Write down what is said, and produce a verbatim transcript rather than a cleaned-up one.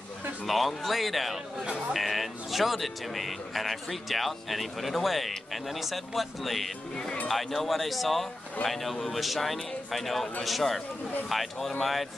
long blade out and showed it to me. And I freaked out and he put it away. And then he said, "What blade?" I know what I saw. I know it was shiny. I know it was sharp. I told him I had